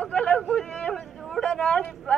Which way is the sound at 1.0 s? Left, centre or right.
Centre.